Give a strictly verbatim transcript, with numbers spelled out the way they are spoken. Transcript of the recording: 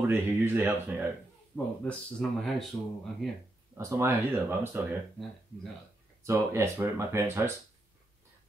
Nobody who usually helps me out. Well, this is not my house, so I'm here. That's not my house either, but I'm still here. Yeah, exactly. So yes, we're at my parents' house.